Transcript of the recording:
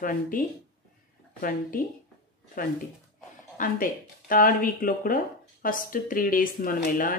20 20 20 అంతే. థర్డ్ వీక్లో కూడా ఫస్ట్ 3 డేస్ మనం ఎలా